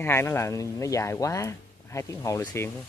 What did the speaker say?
Hai nó là nó dài quá, 2 tiếng hồ là xiền luôn.